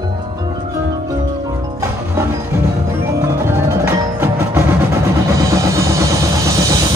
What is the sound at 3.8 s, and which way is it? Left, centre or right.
Tubular bells, centre.